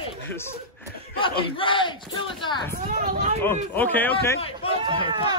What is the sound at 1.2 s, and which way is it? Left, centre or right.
Speech, left.